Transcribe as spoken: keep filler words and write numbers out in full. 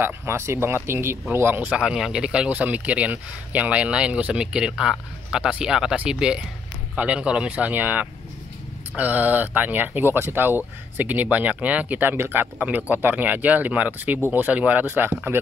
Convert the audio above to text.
Masih banget tinggi peluang usahanya. Jadi kalian gak usah mikirin yang lain-lain, gak usah mikirin A, kata si A, kata si B. Kalian kalau misalnya eh, tanya, ini gue kasih tahu segini banyaknya, kita ambil ambil kotornya aja lima ratus ribu, nggak usah lima ratus lah, ambil.